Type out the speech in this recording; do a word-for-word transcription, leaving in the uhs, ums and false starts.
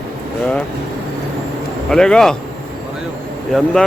ഏ അല്ലേക്കാ, എന്താണ്?